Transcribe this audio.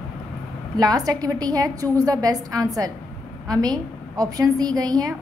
Last activity है choose the best answer. हमें options दी गई हैं।